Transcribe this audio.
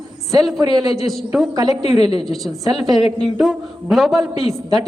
Self-realization to collective realization, self-awakening to global peace. That